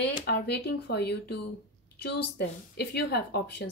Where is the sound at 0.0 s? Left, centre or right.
Left.